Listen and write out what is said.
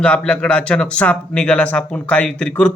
आपल्याकडे अचानक साप निघाला, आपण काहीतरी करतो.